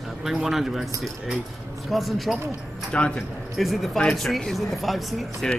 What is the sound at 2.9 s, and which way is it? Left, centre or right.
Speech, centre.